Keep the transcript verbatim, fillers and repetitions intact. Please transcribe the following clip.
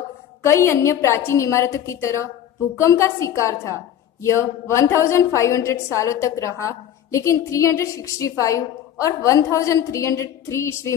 कई अन्य प्राचीन इमारतों की तरह भूकंप का शिकार था। यह पंद्रह सौ सालों तक रहा, लेकिन तीन सौ पैंसठ और तेरह सौ तीन ईस्वी।